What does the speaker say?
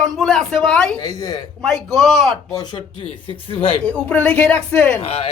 বলে আছে ভাই। এই যে। মাই গড। 65, 65। উপরে লিখে রাখছেন। হ্যাঁ।